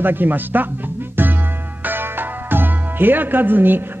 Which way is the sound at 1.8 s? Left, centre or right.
Right.